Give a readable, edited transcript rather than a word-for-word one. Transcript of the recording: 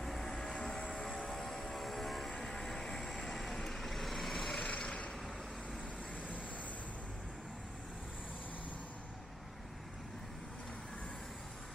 (no speech)